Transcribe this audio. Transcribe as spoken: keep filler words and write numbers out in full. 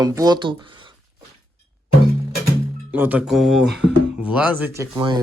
Компоту. Отакого влазить, як має.